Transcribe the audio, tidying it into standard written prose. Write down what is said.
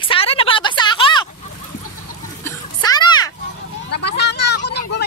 Sara, nababasa ako! Sara! Nabasa nga ako nung.